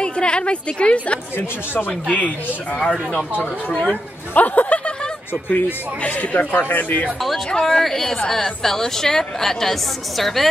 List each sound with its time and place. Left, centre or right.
0.0 s a woman's voice: left
3.7 s speech: left
4.3 s speech: left
5.3 s speech: left
6.0 s speech: left
6.7 s speech: left
7.5 s a woman's voice: centre